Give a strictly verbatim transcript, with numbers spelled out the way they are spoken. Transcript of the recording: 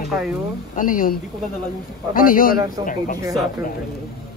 Kayo? Ano yun? Hindi ko nadala yung Ano yun? Ko lang tong teacher. Happy birthday.